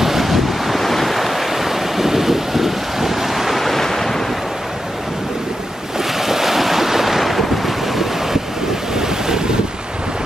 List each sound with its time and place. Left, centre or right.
0.0 s waves: centre
3.5 s waves: centre
5.9 s waves: centre
8.9 s waves: centre